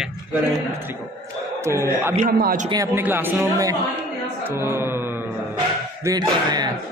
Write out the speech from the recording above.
तो अभी हम आ चुके हैं अपने क्लासरूम में, तो वेट कर रहे हैं।